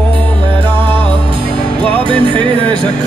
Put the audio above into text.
Let up. Love and hate is a